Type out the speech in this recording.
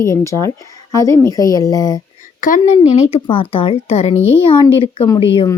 என்றால் அது மிகையல்ல. கண்ணன் நினைத்து பார்த்தால் தரணியை ஆண்டிருக்க முடியும்.